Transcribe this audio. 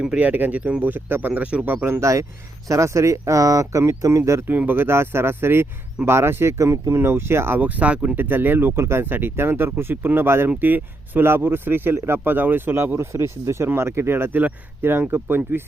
पिंपरी या ठिकाणचे तुम्ही बघू शकता 1500 रुपयापर्यंत आहे. सरासरी कमीत कमी दर तुम्ही बघत आहात, सरासरी 1200, कमीत कमी 900. आवक 6 क्विंटल झाली आहे लोकल कांद्यासाठी. त्यानंतर कृषी उत्पन्न बाजार समिती सोलापूर, श्री शैलराप्पा जावळे, सोलापूर श्री सिद्धेश्वर मार्केट यार्डातील दिनांक 25.